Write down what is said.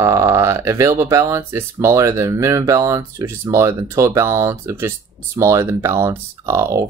Available balance is smaller than minimum balance, which is smaller than total balance, which is smaller than balance.